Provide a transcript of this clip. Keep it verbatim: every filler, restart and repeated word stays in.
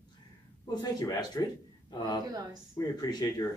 Well, thank you, Astrid. Uh, Thank you, Lois. We appreciate your